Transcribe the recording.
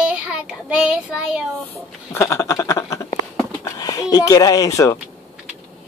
Oreja, cabeza y ojo. ¿Y qué era eso?